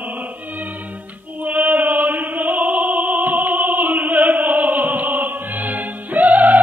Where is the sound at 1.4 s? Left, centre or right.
Right.